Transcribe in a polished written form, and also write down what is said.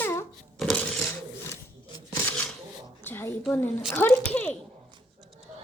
자, 이번에는 허리케인.